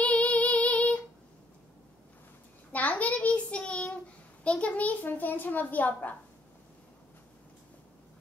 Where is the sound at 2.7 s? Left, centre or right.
Left.